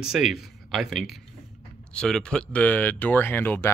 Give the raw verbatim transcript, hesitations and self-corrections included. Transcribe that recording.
Save, I think. So to put the door handle back